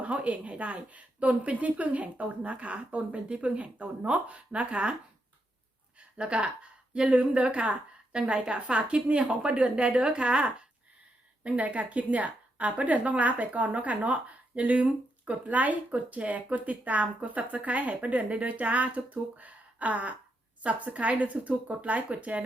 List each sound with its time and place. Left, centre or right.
0.0 s a woman's voice: right
6.1 s a woman's voice: right
11.4 s a woman's voice: right